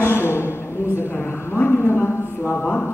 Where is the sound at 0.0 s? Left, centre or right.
Left.